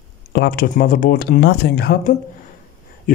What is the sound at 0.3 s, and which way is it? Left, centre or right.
Speech, left.